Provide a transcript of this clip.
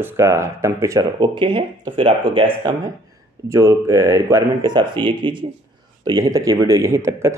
उसका temperature okay है, तो फिर आपको गैस कम है, जो रिक्वायरमेंट के हिसाब से ये कीजिए। तो यहीं तक ये वीडियो यहीं तक का था।